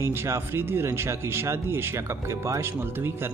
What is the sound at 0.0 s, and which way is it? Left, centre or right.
Speech, right.